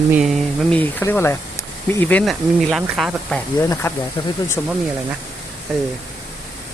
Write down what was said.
มันมีเขาเรียกว่าอะไร มีอีเวนต์อ่ะมีร้านค้าแปลกๆเยอะนะครับ เดี๋ยวให้เพื่อนๆชมว่ามีอะไรนะ เออ